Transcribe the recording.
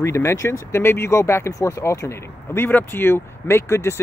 Dimensions, then maybe you go back and forth alternating. I leave it up to you. Make good decisions.